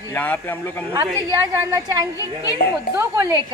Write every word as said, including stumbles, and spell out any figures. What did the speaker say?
यहाँ पे हम लोग का आपसे यह जानना चाहेंगे किन मुद्दों को लेकर।